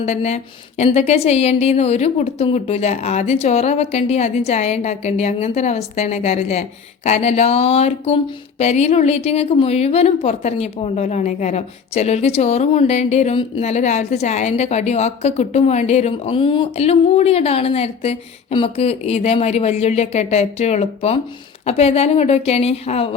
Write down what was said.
തന്നെ എന്തൊക്കെ ചെയ്യേണ്ടിന്ന് ഒരു പുടുത്തും കിട്ടൂല. ആദ്യം ചോറ വെക്കണ്ടി, ആദ്യം ചായ ഉണ്ടാക്കണ്ടി, അങ്ങനത്തെ ഒരു അവസ്ഥയാണ് കാര്യമില്ലേ. കാരണം എല്ലാവർക്കും പെരിയിലുള്ളിറ്റിങ്ങൾക്ക് മുഴുവനും പുറത്തിറങ്ങി പോകേണ്ടവരാണ്. കാരണം ചിലർക്ക് ചോറും കൊണ്ടുവേണ്ടി വരും, നല്ല രാവിലത്തെ ചായന്റെ കടിയും ഒക്കെ കിട്ടും വേണ്ടി വരും. എല്ലാം കൂടി ഇങ്ങോട്ടാണ് നേരത്ത് നമുക്ക് ഇതേമാതിരി വല്യുള്ളിയൊക്കെ ഇട്ട് ഏറ്റവും എളുപ്പം. അപ്പോൾ ഏതായാലും ഇങ്ങോട്ട് നോക്കിയാണ് ആ.